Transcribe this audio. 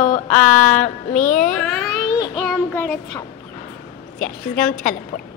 Me, I am going to teleport. Yeah, she's going to teleport.